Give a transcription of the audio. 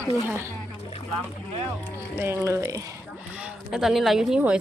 นี่ค่ะ แดงเลย แล้วตอนนี้เราอยู่ที่หวย